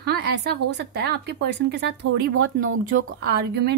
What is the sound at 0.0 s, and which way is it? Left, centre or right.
Speech, right.